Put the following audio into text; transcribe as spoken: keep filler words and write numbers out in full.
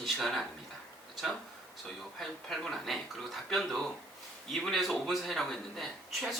시간은 아닙니다. 그렇죠? 그래서 이 팔, 팔 분 안에, 그리고 답변도 이 분에서 오 분 사이라고 했는데 최소